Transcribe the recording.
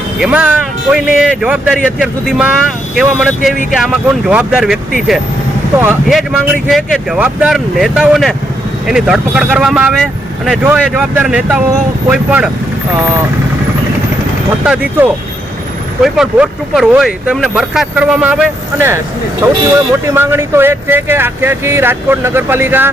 એમાં કોઈને જવાબદારી અત્યાર સુધીમાં કહેવામાં નથી આવી કે આમાં કોણ જવાબદાર વ્યક્તિ છે. તો એ જ માંગણી છે કે જવાબદાર નેતાઓને એની ધરપકડ કરવામાં આવે અને જો એ જવાબદાર નેતાઓ કોઈ પણ સત્તાધીશો કોઈ પણ પોસ્ટ ઉપર હોય તો એમને બરખાસ્ત કરવામાં આવે. અને સૌથી મોટી માંગણી તો એ જ છે કે આખી આખી રાજકોટ નગરપાલિકા.